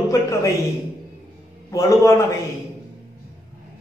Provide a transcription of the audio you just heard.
வலுப்பெற்றவை, வலுவானவை.